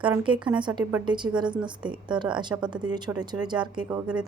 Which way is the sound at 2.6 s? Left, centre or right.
Centre.